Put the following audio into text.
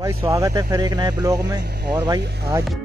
भाई स्वागत है फिर एक नए ब्लॉग में। और भाई आज।